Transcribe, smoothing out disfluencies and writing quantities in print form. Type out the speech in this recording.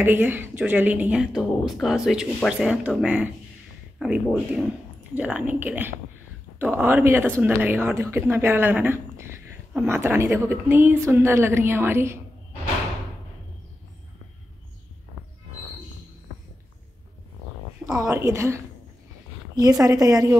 गई है जो जली नहीं है, तो उसका स्विच ऊपर से है, तो मैं अभी बोलती हूँ जलाने के लिए, तो और भी ज़्यादा सुंदर लगेगा। और देखो कितना प्यारा लग रहा है ना। और माता रानी देखो कितनी सुंदर लग रही है हमारी। और इधर ये सारी तैयारी हो।